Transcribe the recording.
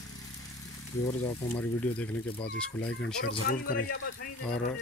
Viewers, आप हमारी video देखने के बाद इसको like and share ज़रूर करें और।